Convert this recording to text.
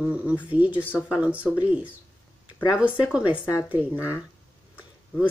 Um vídeo só falando sobre isso. Para você começar a treinar,